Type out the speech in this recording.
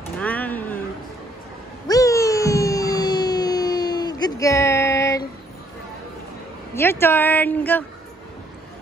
Wee! Good girl. Your turn. Go.